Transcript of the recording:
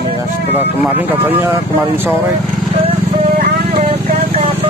Ya, setelah kemarin katanya kemarin sore.